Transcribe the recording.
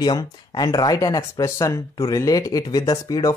And write an expression to relate it with the speed of